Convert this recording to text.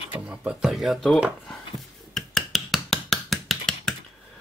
Comme la pâte à gâteau.